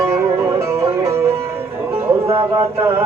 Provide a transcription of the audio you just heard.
O zagata.